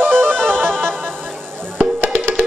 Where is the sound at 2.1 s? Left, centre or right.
Right.